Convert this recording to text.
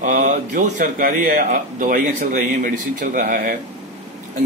जो सरकारी दवाइयाँ चल रही हैं, मेडिसिन चल रहा है।